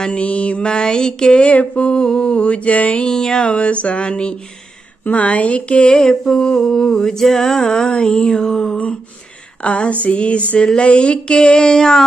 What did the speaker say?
माई के पूजई अवसानी माई के पूजई हो। आशीष लैके।